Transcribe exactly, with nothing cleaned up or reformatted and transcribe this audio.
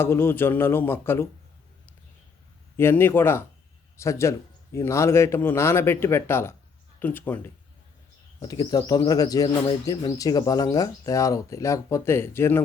రాగులు, జొన్నలు, మక్కలు ఇవన్నీ కూడా సజ్జలు. ఈ నాలుగు ఐటెంలు నానబెట్టి పెట్టాలి, గుర్తుంచుకోండి. వాటికి తొందరగా జీర్ణమైద్ది, మంచిగా బలంగా తయారవుతాయి. లేకపోతే జీర్ణం.